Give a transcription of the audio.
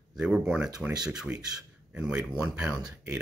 They were born at 26 weeks and weighed 1 pound, 8